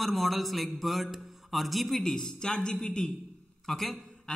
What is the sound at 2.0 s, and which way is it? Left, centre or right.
Speech, centre.